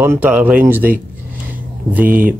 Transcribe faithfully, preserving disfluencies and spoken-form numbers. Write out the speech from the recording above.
Don't arrange the the.